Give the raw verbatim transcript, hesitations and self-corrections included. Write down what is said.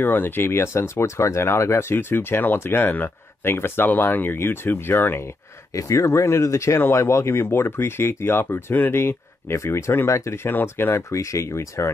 Here on the J B S N Sports Cards and Autographs YouTube channel once again. Thank you for stopping by on your YouTube journey. If you're brand new to the channel, I welcome you aboard, appreciate the opportunity. And if you're returning back to the channel once again, I appreciate your return.